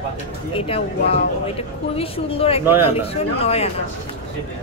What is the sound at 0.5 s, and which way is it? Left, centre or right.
A woman's voice, centre.